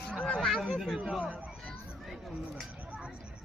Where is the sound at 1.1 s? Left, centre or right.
Right.